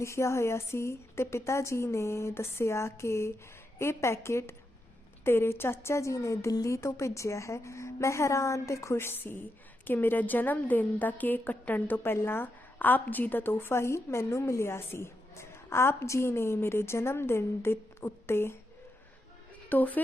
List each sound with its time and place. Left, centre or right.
0.0 s a woman's voice: left
5.2 s a woman's voice: left
9.0 s a woman's voice: left
12.1 s a woman's voice: left
13.5 s a woman's voice: left
19.7 s a woman's voice: left